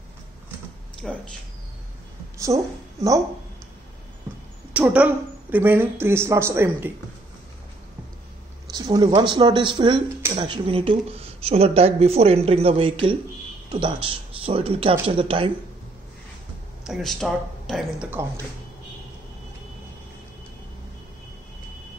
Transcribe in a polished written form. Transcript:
Right. So now total remaining 3 slots are empty. So if only one slot is filled, then actually we need to show the tag before entering the vehicle to that. So it will capture the time. I can start timing the counting.